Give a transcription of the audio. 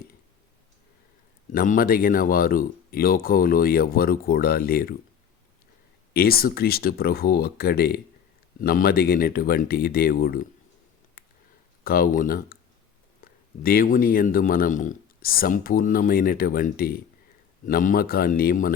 నమ్మదగిన వారు లోకంలో ఎవ్వరు కూడా లేరు. యేసుక్రీస్తు ప్రభు ఒక్కడే నమ్మదగినటువంటి దేవుడు. కావున దేవుని యందు మనము సంపూర్ణమైనటువంటి నమ్మకాన్ని మనం.